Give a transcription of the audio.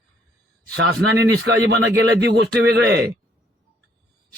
शासनाने निष्काळजीपणा केला ती गोष्ट वेगळी आहे.